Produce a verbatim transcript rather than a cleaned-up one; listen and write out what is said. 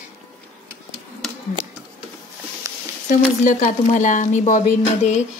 समजलं का तुम्हाला? मी बॉबिनमध्ये.